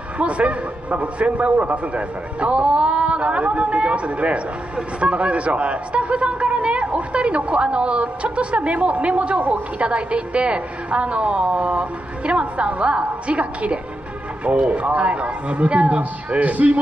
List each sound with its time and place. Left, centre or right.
0.2 s a man's voice: right